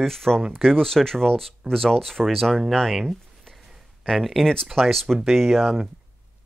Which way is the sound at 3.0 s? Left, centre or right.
Centre.